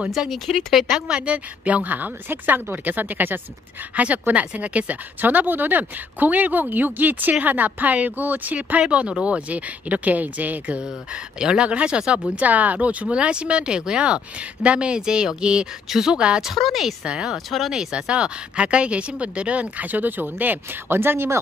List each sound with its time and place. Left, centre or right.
0.3 s speech: centre
1.0 s speech: right
8.8 s speech: right
11.3 s speech: centre
12.4 s speech: right; by 17.4 s centre
17.5 s speech: centre
17.7 s speech: centre; by 21.4 s right